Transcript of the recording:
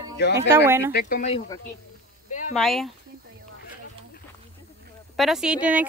Está bueno. El arquitecto me dijo que aquí. Vaya. Pero sí tiene